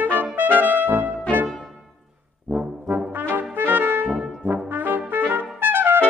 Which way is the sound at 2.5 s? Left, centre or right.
Right.